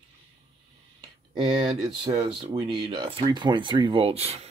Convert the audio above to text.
And it says we need 3.3 volts.